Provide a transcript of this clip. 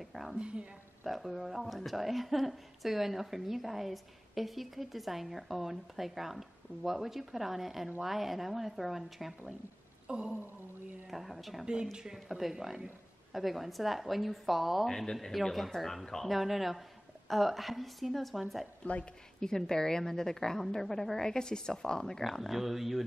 Playground that we would all enjoy. So we want to know from you guys, if you could design your own playground, what would you put on it and why? And I want to throw in a trampoline. Oh, yeah. Gotta have a trampoline. A big trampoline. A big one. A big one. So that when you fall, And an you don't get hurt. ambulance on call. No, no, no. Oh, have you seen those ones that like you can bury them into the ground or whatever? I guess you still fall on the ground though. You would.